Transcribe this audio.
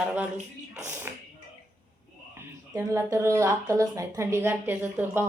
घालून. त्यांना तर अक्कलच नाही. थंडी गारठ्याचं तर भाव.